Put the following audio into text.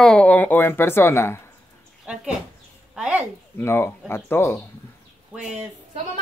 O en persona? ¿A qué? ¿A él? No, a todos. Pues.